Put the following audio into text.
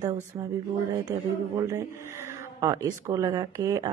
उसमें भी बोल रहे थे, अभी भी बोल रहे हैं। और इसको लगा के।